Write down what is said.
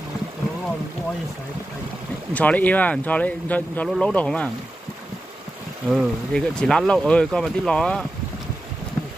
Ntsho li ib, ntsho lub laub rau hauv mas. Tsis lab lauj, koj mas twb los.